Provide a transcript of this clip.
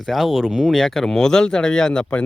ஒரு 3 ஏக்கர் முதல் தடவையாக இந்த.